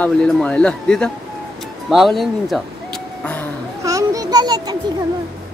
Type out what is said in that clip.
बाबाले ल मलाई ल दिए त, बाबाले नि दिन्छ।